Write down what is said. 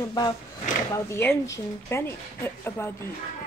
About the engine, Benny, about the.